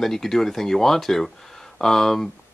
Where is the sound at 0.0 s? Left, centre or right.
Centre.